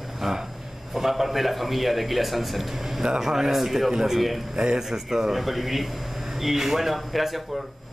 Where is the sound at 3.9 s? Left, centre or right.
Centre.